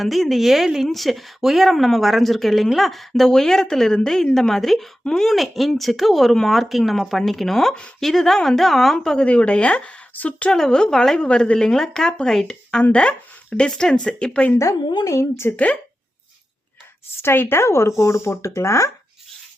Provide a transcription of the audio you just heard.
வந்து இந்த 7 இன்ச்சு உயரம் நம்ம வரைஞ்சிருக்கோம் இல்லைங்களா, இந்த உயரத்திலிருந்து இந்த மாதிரி 3 இன்ச்சுக்கு ஒரு மார்க்கிங் நம்ம பண்ணிக்கணும். இதுதான் வந்து ஆம் பகுதியுடைய சுற்றளவு வளைவு வருது இல்லைங்களா, கேப் ஹைட், அந்த டிஸ்டன்ஸ். இப்போ இந்த 3 இன்ச்சுக்கு ஸ்ட்ரைட்டாக ஒரு கோடு போட்டுக்கலாம்.